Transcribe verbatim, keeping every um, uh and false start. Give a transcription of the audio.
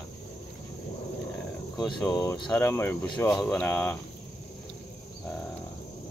예, 그것을 사람을 무서워하거나 아,